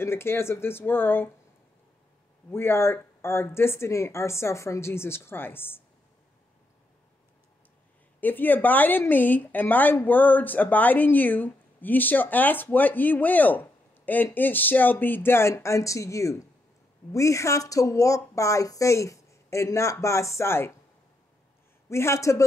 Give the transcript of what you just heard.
and the cares of this world, we are distancing ourselves from Jesus Christ. If ye abide in me, and my words abide in you, ye shall ask what ye will, and it shall be done unto you. We have to walk by faith and not by sight. We have to